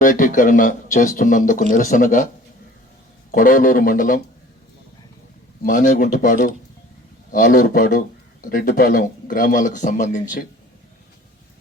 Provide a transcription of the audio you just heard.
ప్రైవేటీకరణ చేస్తున్నందుకు నిరసనగా కొడవలూరు మండలం మానేగుంటపాడు, ఆలూరుపాడు, రెడ్డిపాలెం గ్రామాలకు సంబంధించి.